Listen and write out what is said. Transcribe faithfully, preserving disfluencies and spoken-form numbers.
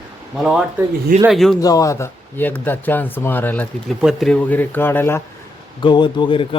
मला वाटतं की हिला घेऊन जावं आता एकदा चान्स मारायला, तिथले पत्रे वगैरे काढायला, गवत वगैरे.